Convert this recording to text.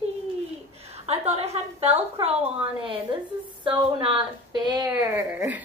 I thought it had Velcro on it. This is so not fair.